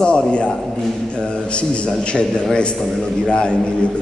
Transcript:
Storia di Sisal c'è, del resto ve lo dirà Emilio.